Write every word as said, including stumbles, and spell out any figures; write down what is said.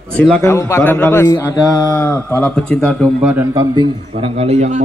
Silakan barangkali ada para pecinta domba dan kambing barangkali yang mau.